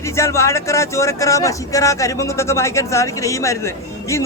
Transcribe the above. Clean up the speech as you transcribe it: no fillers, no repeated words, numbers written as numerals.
വാഴക്കറ, ചോരക്കറ, മഷിക്കറ, കരിമ്പങ്കുത്തൊക്കെ വായിക്കാൻ സാധിക്കുന്ന ഈ മരുന്ന്. ഈ